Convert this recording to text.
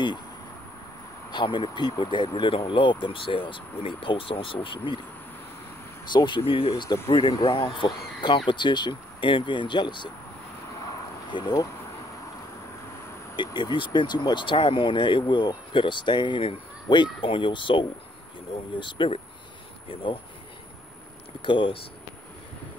How many people that really don't love themselves when they post on social media. Social media is the breeding ground for competition, envy, and jealousy. You know, if you spend too much time on that, it will put a stain and weight on your soul, you know, on your spirit, you know, because